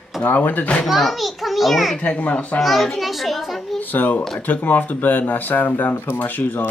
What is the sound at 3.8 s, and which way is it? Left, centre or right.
Speech, left.